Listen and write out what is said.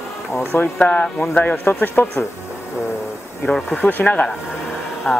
そういった問題を一つ一ついろいろ工夫しながら。